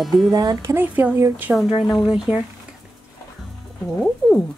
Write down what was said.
Do that. Can I feel your children over here? Oh.